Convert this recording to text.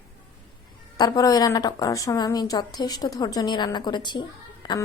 তারপরে ওই রান্নাটা করার সময় আমি যথেষ্ট ধৈর্য নিয়ে রান্না করেছি।